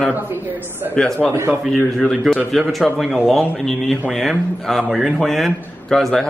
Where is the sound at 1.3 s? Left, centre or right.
Right.